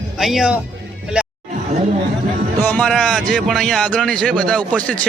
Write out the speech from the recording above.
અહીંયા એટલે તો અમારા જે પણ અહીંયા અગ્રણી છે બધા ઉપસ્થિત છે.